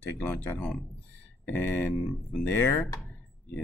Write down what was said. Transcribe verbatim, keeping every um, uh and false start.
Take lunch at home. And from there,